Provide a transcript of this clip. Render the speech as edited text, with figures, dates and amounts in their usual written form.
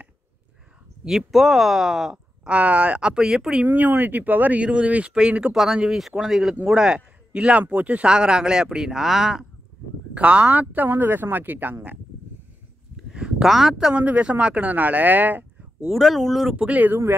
இப்போது அப்போ எப்படி இம்யூனிட்டி பவர் 20 வயசு பையனுக்கு 15 வயசு குழந்தைகளுக்கும் கூட இல்லாமல் போச்சு, சாகிறாங்களே அப்படின்னா, காற்றை வந்து விஷமாக்கிட்டாங்க. காற்றை வந்து விஷமாக்கினதுனால உடல் உள்ளுறுப்புகள் எதுவும்